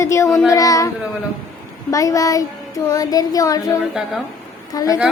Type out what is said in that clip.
দিও বন্ধুরা। বন্ধুরা বলো। বাই বাই তোমাদেরকে অসংখ্য তাকাও। তাহলে।